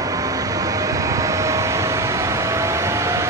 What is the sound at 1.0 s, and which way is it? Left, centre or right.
Vehicle, right.